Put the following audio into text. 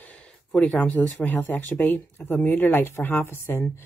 40 grams of those from a Healthy Extra Bee. I've got Mueller Light for half a sin.